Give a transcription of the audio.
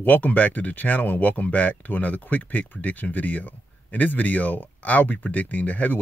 Welcome back to the channel and welcome back to another quick pick prediction video. In this video, I'll be predicting the heavyweight